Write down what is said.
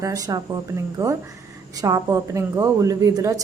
Shop opening ఉల్లివీధిలో.